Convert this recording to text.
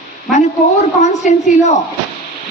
మన కోవూరు కాన్స్టిట్యున్సీలో.